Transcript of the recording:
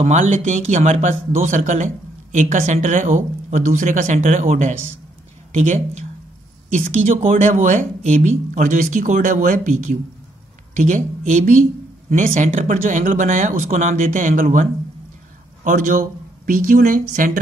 तो मान लेते हैं कि हमारे पास दो सर्कल है, एक का सेंटर है O और दूसरे का सेंटर है O dash, ठीक है। इसकी जो कोड है वो है AB और जो इसकी कोड है वो है PQ, ठीक है। AB ने सेंटर पर जो एंगल बनाया उसको नाम देते हैं एंगल 1, और जो PQ ने सेंटर